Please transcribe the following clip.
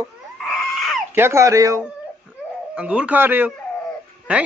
क्या खा रहे हो? अंगूर खा रहे हो? हैं?